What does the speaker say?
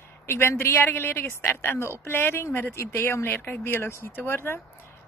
Ik ben 3 jaar geleden gestart aan de opleiding met het idee om leerkracht biologie te worden.